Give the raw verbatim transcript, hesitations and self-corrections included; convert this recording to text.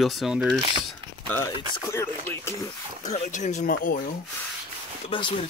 Wheel cylinders. Uh, it's clearly leaking. I'm currently changing my oil. The best way to